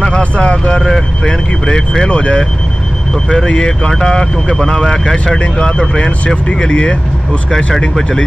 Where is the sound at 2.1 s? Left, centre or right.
Left.